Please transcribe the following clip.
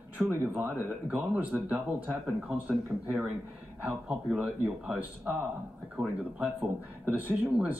Truly divided. Gone was the double tap and constant comparing how popular your posts are, according to the platform. The decision was